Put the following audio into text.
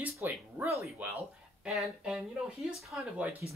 He's played really well, and you know, he is kind of like, he's